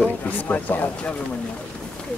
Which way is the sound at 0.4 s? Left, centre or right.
Left.